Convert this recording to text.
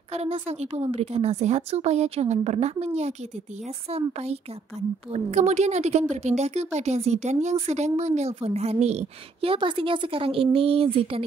Karena sang ibu memberikan nasihat supaya jangan pernah menyakiti Tia sampai kapanpun. Kemudian adegan berpindah kepada Zidan yang sedang menelpon Hani. Ya pastinya sekarang ini Zidan